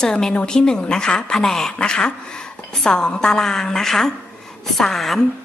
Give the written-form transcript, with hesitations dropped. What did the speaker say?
จอเมนูที่ 1 นะคะ แผนกนะคะ 2 ตารางนะคะ 3